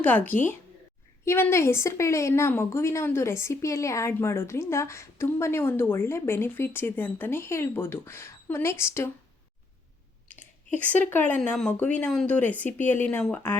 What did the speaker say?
ಹಾಗಾಗಿ ಈ ಒಂದು ಹೆಸರುಬೇಳೆಯನ್ನು ಮಗುವಿನ ಒಂದು ರೆಸಿಪಿಯಲ್ಲಿ ಆ್ಯಡ್ ಮಾಡೋದ್ರಿಂದ ತುಂಬಾ ಒಂದು ಒಳ್ಳೆ ಬೆನಿಫಿಟ್ಸ್ ಇದೆ ಅಂತಲೇ ಹೇಳ್ಬೋದು. ನೆಕ್ಸ್ಟ್, ಹೆಸರು ಕಾಳನ್ನು ಮಗುವಿನ ಒಂದು ರೆಸಿಪಿಯಲ್ಲಿ ನಾವು ಆ್ಯಡ್.